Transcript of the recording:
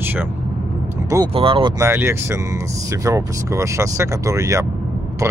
Был поворот на Алексин с Симферопольского шоссе, который я